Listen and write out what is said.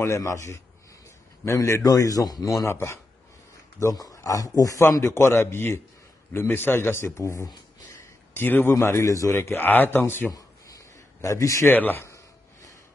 Les marchés. Même les dons, ils ont. Nous, on n'a pas. Donc, aux femmes de corps habillé, le message là, c'est pour vous. Tirez vos maris les oreilles. Attention. La vie chère là.